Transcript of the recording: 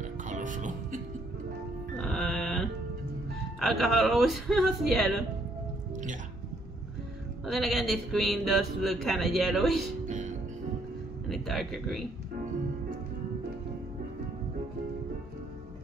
Colorful. Alcohol always smells yellow. Yeah. Well, then again, this green does look kind of yellowish. Yeah. And a darker green.